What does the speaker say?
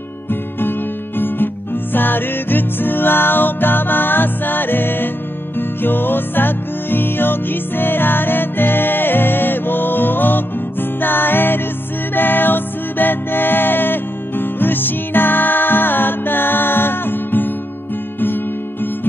猿ぐつわをかまされ、今日作為を着せられても伝えるすべをすべて失った。